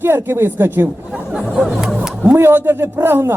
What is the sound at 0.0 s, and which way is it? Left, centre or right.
Speech, right.